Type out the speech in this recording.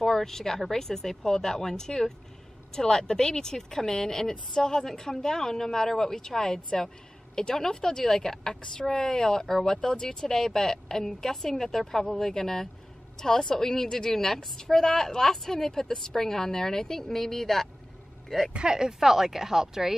Before she got her braces, they pulled that one tooth to let the baby tooth come in, and it still hasn't come down no matter what we tried. So I don't know if they'll do like an x-ray or what they'll do today, but I'm guessing that they're probably gonna tell us what we need to do next for that. Last time they put the spring on there, and I think maybe that it felt like it helped, right?